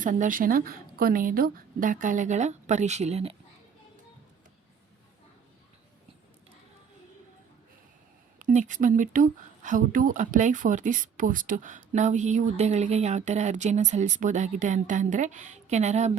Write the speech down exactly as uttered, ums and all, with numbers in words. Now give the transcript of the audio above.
ಸಂದರ್ಶನ, ಕೊನೆಯದು ದಾಖಲೆಗಳ ಪರಿಶೀಲನೆ. ನೆಕ್ಸ್ಟ್ ಬಂದುಬಿಟ್ಟು how to apply for this post. ನಾವು ಈ ಹುದ್ದೆಗಳಿಗೆ ಯಾವ ಥರ ಅರ್ಜಿಯನ್ನು ಸಲ್ಲಿಸ್ಬೋದಾಗಿದೆ ಅಂತ ಅಂದರೆ, ಕೆನರಾ.